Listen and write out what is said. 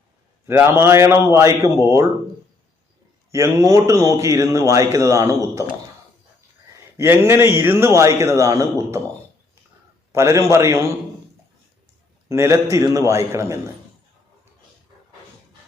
രാമായണം വായിക്കുമ്പോൾ എങ്ങോട്ട് നോക്കിയിരുന്ന് വായിക്കുന്നതാണ് ഉത്തമം? എങ്ങനെ ഇരുന്ന് വായിക്കുന്നതാണ് ഉത്തമം? പലരും പറയും നിലത്തിരുന്ന് വായിക്കണമെന്ന്.